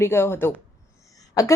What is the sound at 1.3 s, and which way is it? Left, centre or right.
Speech, left.